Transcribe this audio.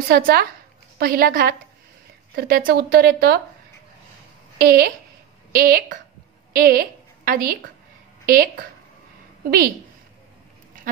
कंसाचा पहिला घात, तर त्याचं उत्तर येतं ए 1 ए अधिक 1 बी.